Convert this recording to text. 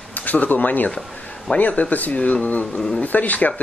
Что такое монета? Монета – это исторический артефакт.